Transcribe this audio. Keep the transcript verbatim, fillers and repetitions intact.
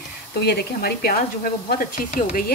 तो ये देखिए हमारी प्याज जो है वो बहुत अच्छी सी हो गई है।